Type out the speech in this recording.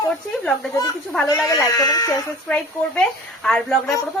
করছি। ব্লগটা যদি কিছু ভালো লাগে like, comment, share, subscribe করবে। আর ব্লগটা প্রথম।